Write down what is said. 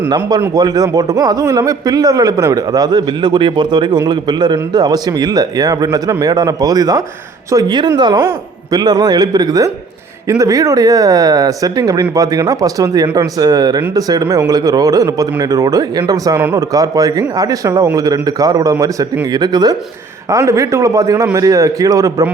Number one quality தான் போட்டிருக்கோம். அதுவும் இல்லாமல் பில்லரில் எழுப்பின வீடு. அதாவது வில்லுக்குறியை பொறுத்த வரைக்கும் உங்களுக்கு பில்லர் அவசியம் இல்லை. ஏன் அப்படின்னாச்சுன்னா மேடான பகுதி தான். ஸோ இருந்தாலும் பில்லர்லாம் எழுப்பியிருக்குது. இந்த வீடுடைய செட்டிங் அப்படின்னு பார்த்தீங்கன்னா ஃபஸ்ட்டு வந்து என்ட்ரன்ஸ் ரெண்டு சைடுமே உங்களுக்கு ரோடு, 33 அடி ரோடு. என்ட்ரன்ஸ் ஆகணும்னு ஒரு கார் பார்க்கிங், அடிஷ்னலாக உங்களுக்கு ரெண்டு கார் விட மாதிரி செட்டிங் இருக்குது. அண்ட் வீட்டுக்குள்ளே பார்த்தீங்கன்னா பெரிய கீழே ஒரு.